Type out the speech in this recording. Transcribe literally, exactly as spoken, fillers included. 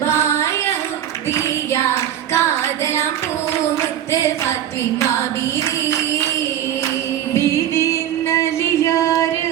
ഹുബ്ബിയ കാതലാം പൂമുത്ത് Fathima Beevi. Beevi നലിയാർ.